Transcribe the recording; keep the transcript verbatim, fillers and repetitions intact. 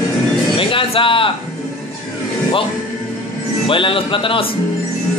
¡Venganza! ¡Wow! ¡Vuelan los plátanos!